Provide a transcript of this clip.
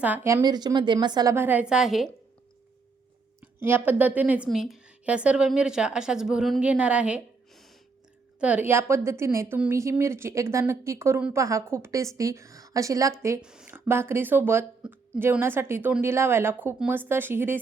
या मिरचीमध्ये मसाला भरायचा आहे. या पद्धतीनेच मी ह्या सर्व मिरच्या अशाच भरून घेणार आहे. तर या पद्धतीने तुम्ही ही मिरची एकदा नक्की करून पहा, खूप टेस्टी अशी लागते. भाकरीसोबत जेवणासाठी तोंडी लावायला खूप मस्त अशी ही रेसिपी.